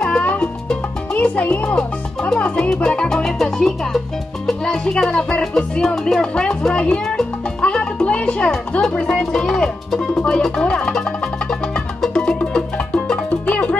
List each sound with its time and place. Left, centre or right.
0.2 s music: left
1.8 s speech: centre
2.9 s music: centre
4.5 s speech: centre
6.8 s music: centre
8.9 s speech: centre
10.2 s music: centre